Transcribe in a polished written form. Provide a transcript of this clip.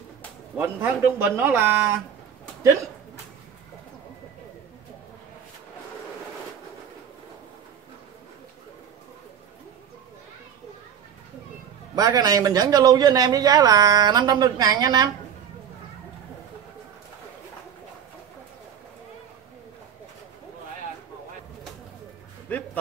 Hoành thân trung bình nó là 9. Ba cái này mình vẫn giao lưu với anh em với giá là 550.000 nha anh em. Tiếp.